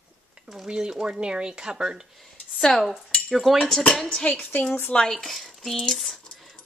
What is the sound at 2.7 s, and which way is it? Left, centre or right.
Speech, centre.